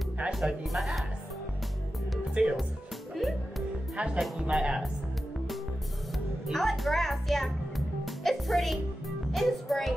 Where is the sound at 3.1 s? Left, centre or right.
Centre.